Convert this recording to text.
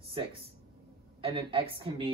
6. And then x can be